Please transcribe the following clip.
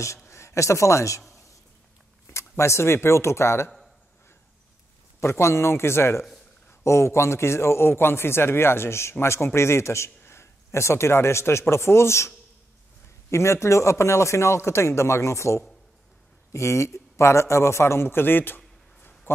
Esta falange vai servir para eu trocar, para quando não quiser, ou quando fizer viagens mais compriditas, é só tirar estes três parafusos e meto-lhe a panela final que tenho da Magnaflow. E para abafar um bocadito.